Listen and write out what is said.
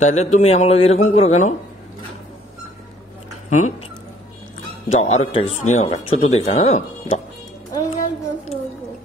তাহলে তুমি আমার লগে এরকম করো কেন? হুম, যাও আর একটা কিছু নিয়ে যাও, ছোট দেখা। হ্যাঁ যাও।